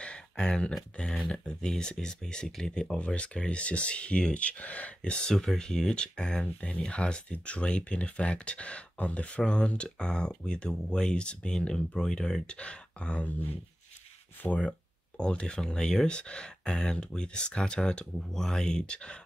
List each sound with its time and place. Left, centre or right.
0.0 s a sound: left
0.9 s speech: centre
2.7 s speech: centre
5.3 s speech: centre
14.4 s speech: left